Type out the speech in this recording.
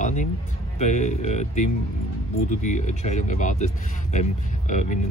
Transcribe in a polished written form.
Wahrnimmt bei dem, wo du die Entscheidung erwartest. Wenn